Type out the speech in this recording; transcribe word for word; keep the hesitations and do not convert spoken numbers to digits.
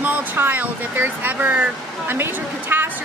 Small child, if there's ever a major catastrophe.